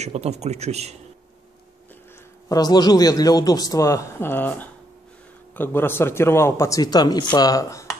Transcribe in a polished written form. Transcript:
Потом включусь. Разложил я для удобства, как бы рассортировал по цветам и по